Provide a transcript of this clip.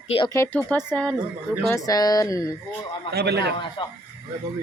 Okay, two person, two person.